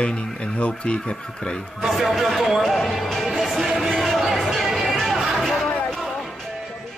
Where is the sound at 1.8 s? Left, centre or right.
Centre.